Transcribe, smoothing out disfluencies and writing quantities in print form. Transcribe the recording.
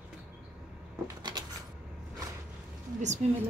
अब इसमें मिला।